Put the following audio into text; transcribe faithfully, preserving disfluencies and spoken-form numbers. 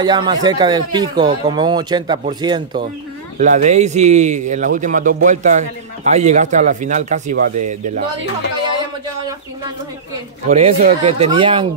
Ya más cerca del pico, como un ochenta por ciento. La Daisy en las últimas dos vueltas, ahí llegaste a la final casi va de, de la... No dijo que ya habíamos llegado a la final, no sé qué. Por eso es que tenían...